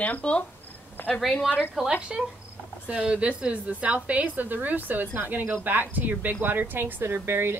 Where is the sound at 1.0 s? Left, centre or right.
Left.